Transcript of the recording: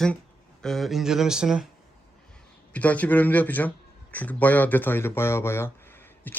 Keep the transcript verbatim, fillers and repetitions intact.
E, incelemesini bir dahaki bölümde yapacağım. Çünkü bayağı detaylı, bayağı bayağı.